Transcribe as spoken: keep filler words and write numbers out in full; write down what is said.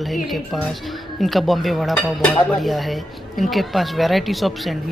है इनके पास। इनका बॉम्बे वड़ा पाव बहुत बढ़िया है। इनके पास varieties of sandwich.